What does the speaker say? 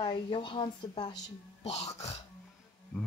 By Johann Sebastian Bach.